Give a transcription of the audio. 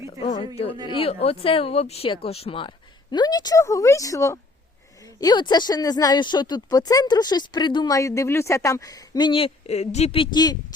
От, і оце взагалі кошмар. Ну нічого, вийшло. І оце ще не знаю, що тут по центру щось придумаю. Дивлюся, там мені GPT.